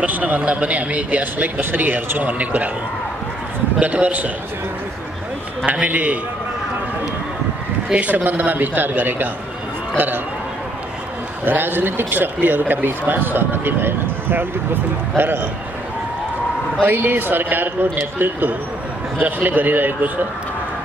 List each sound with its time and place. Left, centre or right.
0.0 s speech: right
3.8 s a man's voice: right
5.7 s speech: right
7.9 s speech: right
11.4 s speech: right
16.8 s speech: right